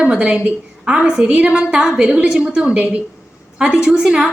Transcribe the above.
మొదలైంది. ఆమె శరీరమంతా వెలుగులు చిమ్ముతూ ఉండేవి. అది చూసిన.